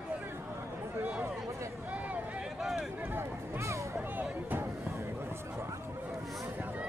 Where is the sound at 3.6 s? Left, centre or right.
Right.